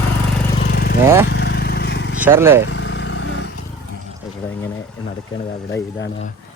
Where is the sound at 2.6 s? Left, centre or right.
Left.